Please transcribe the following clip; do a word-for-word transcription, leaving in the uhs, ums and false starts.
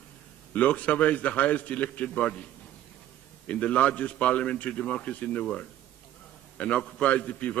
Lok Sabha is the highest elected body in the largest parliamentary democracy in the world and occupies the pivotal.